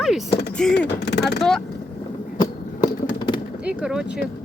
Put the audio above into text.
А то. І, коротше,